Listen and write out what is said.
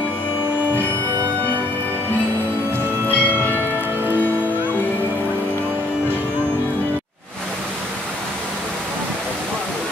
(no speech)